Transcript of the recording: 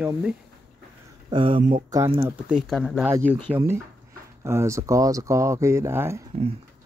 ខ្ញុំនេះមកកាន់ប្រទេសកាណាដាយើងខ្ញុំនេះសកលគេដែរ។